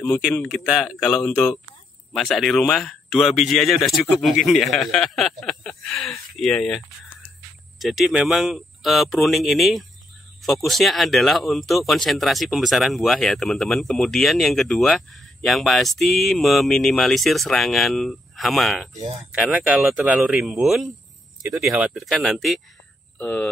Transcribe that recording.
Mungkin kita kalau untuk masak di rumah 2 biji aja udah cukup mungkin ya. Iya ya. Jadi memang pruning ini fokusnya adalah untuk konsentrasi pembesaran buah ya teman-teman. Kemudian yang kedua yang pasti meminimalisir serangan hama. Ya. Karena kalau terlalu rimbun itu dikhawatirkan nanti.